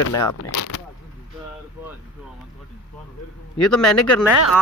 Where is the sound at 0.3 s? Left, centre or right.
Left.